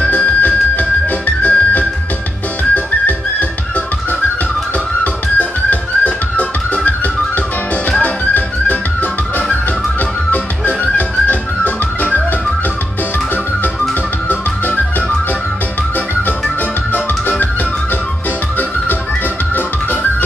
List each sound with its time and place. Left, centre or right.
0.1 s music: left
5.0 s music: left
8.0 s music: left
10.3 s music: left
19.5 s music: left